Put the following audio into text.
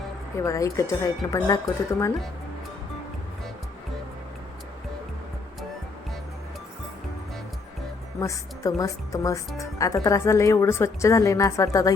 हे बघा, इकडच्या साईडनं पण दाखवते तुम्हाला. मस्त मस्त मस्त. आता तर असं झालं, एवढं स्वच्छ झालंय ना, असं वाटतं आता.